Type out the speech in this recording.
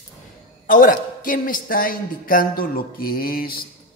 Ahora, ¿qué me está indicando lo que es